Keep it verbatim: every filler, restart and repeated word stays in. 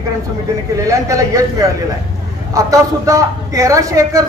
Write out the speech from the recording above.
समितीने केलेलं आहे आणि त्याला यश मिळालेलं आहे. आता सुद्धा तेराशे एकर.